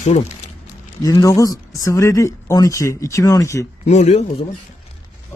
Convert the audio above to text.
Oğlum. 29 07 12 2012. Ne oluyor o zaman?